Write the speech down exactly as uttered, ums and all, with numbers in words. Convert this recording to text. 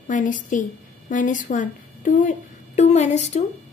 minus three, minus one, two, two minus two.